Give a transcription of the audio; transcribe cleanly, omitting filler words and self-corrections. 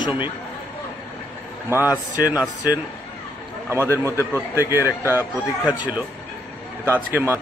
দশমী, মা আসছেন আসছেন, আমাদের মধ্যে প্রত্যেকের একটা প্রতীক্ষা ছিল, কিন্তু আজকে মা।